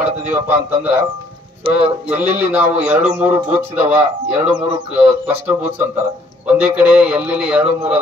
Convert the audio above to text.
ಮಾಡ್ತಿದೀವಪ್ಪ ಅಂತಂದ್ರ, ಸೊ ಎಲ್ಲೆಲ್ಲಿ ನಾವು 2-3 ಬೂತ್ಸ್ ಇದಾವ, 2-3 ಕ್ಲಸ್ಟರ್ ಬೂತ್ಸ್ ಅಂತಾರ, ಒಂದೇ ಕಡೆ ಎಲ್ಲೆಲ್ಲಿ 2-3.